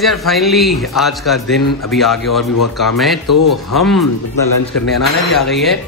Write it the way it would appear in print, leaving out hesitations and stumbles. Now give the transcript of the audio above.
यार फाइनली आज का दिन, अभी आगे और भी बहुत काम है, तो हम अपना लंच करने, अनाना भी आ गई है।